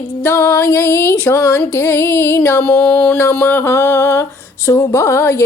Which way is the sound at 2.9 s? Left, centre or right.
Left.